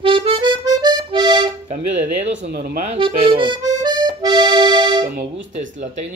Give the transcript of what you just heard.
Cambio de dedos o normal, pero como gustes, la técnica.